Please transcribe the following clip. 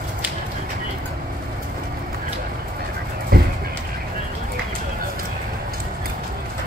(no speech)